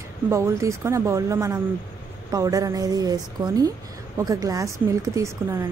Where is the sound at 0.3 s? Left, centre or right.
Centre.